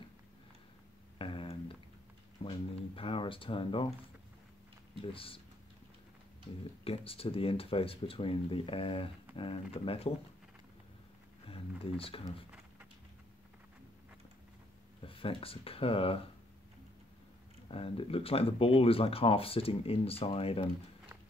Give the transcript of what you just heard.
And when the power is turned off, this gets to the interface between the air and the metal, and these kind of effects occur, and it looks like the ball is like half sitting inside and